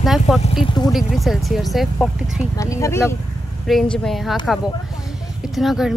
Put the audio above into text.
ना 42 degree Celsius है, 43 मतलब रेंज में। हाँ खाबो, इतना गर्मी।